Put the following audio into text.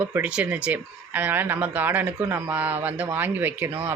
பிடிச்சிருந்துச்சு. அதனால் நம்ம கார்டனுக்கும் நம்ம வந்து வாங்கி வைக்கணும்.